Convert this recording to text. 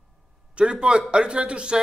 Johnny boy, are you trying to say